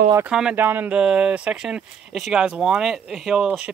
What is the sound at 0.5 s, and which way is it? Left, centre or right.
Speech, right.